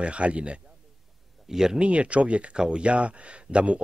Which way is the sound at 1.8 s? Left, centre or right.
Right.